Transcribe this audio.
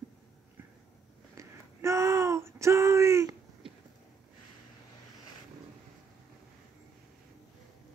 No, Zoe.